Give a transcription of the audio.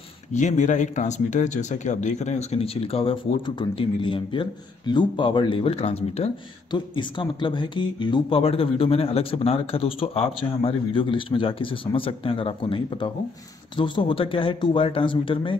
ये मेरा एक ट्रांसमीटर है, जैसा कि आप देख रहे हैं उसके नीचे लिखा हुआ है 4 to 20 milli ampere loop power level transmitter. तो इसका मतलब है कि लूप पावर का वीडियो मैंने अलग से बना रखा है दोस्तों, आप चाहे हमारे वीडियो की लिस्ट में जाके इसे समझ सकते हैं अगर आपको नहीं पता हो। तो दोस्तों होता क्या है 2 वायर ट्रांसमीटर में,